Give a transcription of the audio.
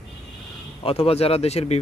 অথবা যারা দেশের।